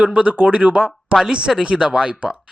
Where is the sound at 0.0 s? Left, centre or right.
Right.